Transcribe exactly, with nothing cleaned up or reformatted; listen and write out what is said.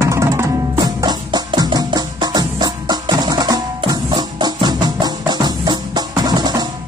(no speech)